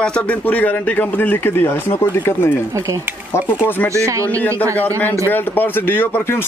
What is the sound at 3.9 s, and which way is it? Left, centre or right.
Speech, right.